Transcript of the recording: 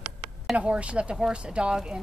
And a horse. She left a horse, a dog, and